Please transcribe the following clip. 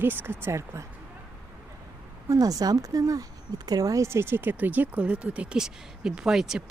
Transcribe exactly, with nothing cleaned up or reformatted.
Англійська церква. Вона замкнена, відкривається тільки тоді, коли тут якісь відбуваються.